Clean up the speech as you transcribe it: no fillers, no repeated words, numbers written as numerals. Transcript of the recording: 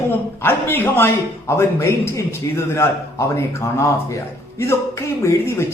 ആത്മീകമായി അവൻ മെയിൻറ്റെയിൻ ചെയ്തതിനാൽ അവനെ കാണാതെയായി. ഇതൊക്കെയും എഴുതി.